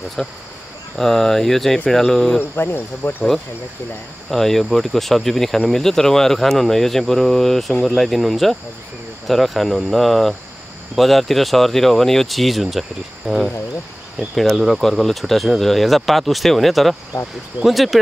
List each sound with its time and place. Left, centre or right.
0.2 s speech: centre
2.5 s speech: left
4.3 s speech: centre